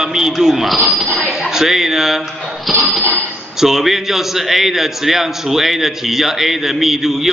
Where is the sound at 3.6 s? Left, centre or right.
Centre.